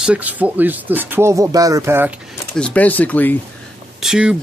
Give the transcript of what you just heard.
This 12-volt battery pack is basically two